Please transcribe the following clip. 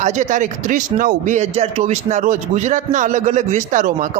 આજે તારીખ 30/9/2024ના રોજ ગુજરાતના અલગ અલગ વિસ્તારોમાં.